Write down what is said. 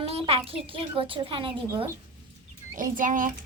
আমি পাখিকে গোসলখানা দিব। এই যে আমি।